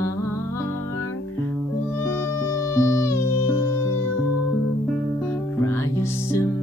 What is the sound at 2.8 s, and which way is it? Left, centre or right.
Music, centre.